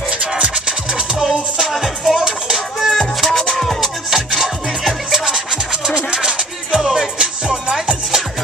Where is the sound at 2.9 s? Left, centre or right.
Centre.